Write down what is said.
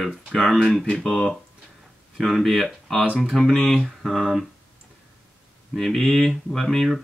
Garmin people, if you want to be an awesome company, maybe let me